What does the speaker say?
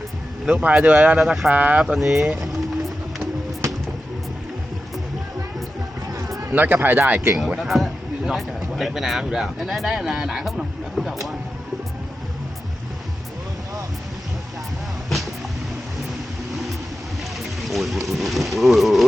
นุพายเรือแล้วนะครับ ตอนนี้ น็อตก็พายได้เก่งเว้ย ครับ เล็กแม่น้ำอยู่แล้ว Đây là nặng không nào? โอ้ยโอ้ยโอ้ยโอ้ยโอ้ย